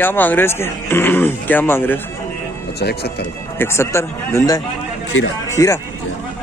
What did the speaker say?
क्या मांग रहे हो इसके? क्या मांग रहे हो? अच्छा, 170। 170। धुंधा है? खीरा। खीरा।